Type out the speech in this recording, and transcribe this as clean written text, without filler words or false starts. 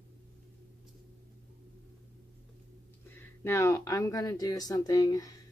Now I'm going to do something.